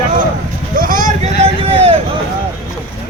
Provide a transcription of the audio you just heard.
Johar Gitanjali.